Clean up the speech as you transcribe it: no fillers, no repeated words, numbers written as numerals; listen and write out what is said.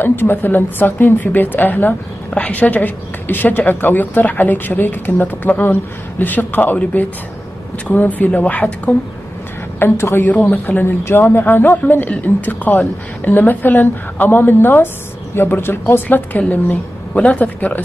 أنتم مثلا ساكنين في بيت أهله، راح يشجعك أو يقترح عليك شريكك أن تطلعون لشقة أو لبيت وتكونون فيه لوحدكم، أن تغيرون مثلا الجامعة، نوع من الانتقال، أن مثلا أمام الناس يا برج القوس لا تكلمني ولا تذكر.